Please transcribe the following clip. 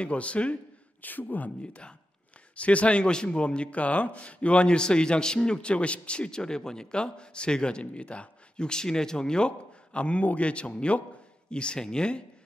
것을 추구합니다. 세상의 것이 무엇입니까? 요한일서 2장 16절과 17절에 보니까 세 가지입니다. 육신의 정욕, 안목의 정욕, 이생의